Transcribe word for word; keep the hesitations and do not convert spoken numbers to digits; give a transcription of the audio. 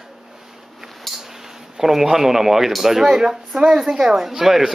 この無反応なもんあげても大丈夫。スマイルはスマイルせんかいおい。スマイル。